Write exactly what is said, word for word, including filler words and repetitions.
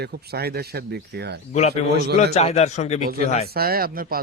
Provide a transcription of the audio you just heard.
খুব চাহিদার সাথে বিক্রি হয়। গোলাপি মহিষগুলো চাহিদার সঙ্গে বিক্রি হয়। আপনার।